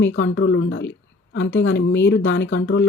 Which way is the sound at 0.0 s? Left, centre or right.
Left.